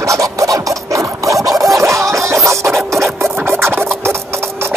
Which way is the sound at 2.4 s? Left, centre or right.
Right.